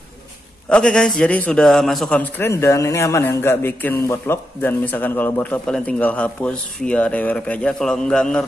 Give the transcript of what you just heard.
Oke guys, jadi sudah masuk home screen dan ini aman ya, nggak bikin bootloop. Dan misalkan kalau bootloop kalian tinggal hapus via TWRP aja. Kalau nggak ngerti